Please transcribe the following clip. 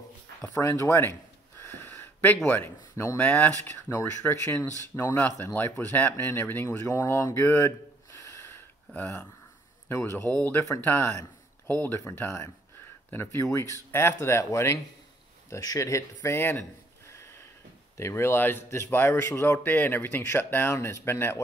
A friend's wedding. Big wedding. No mask, no restrictions, no nothing. Life was happening. Everything was going along good. It was a whole different time. Whole different time. Then a few weeks after that wedding, the shit hit the fan and they realized this virus was out there and everything shut down, and it's been that way.